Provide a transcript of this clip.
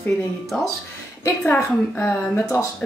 Vinden in je tas. Ik draag hem mijn tas.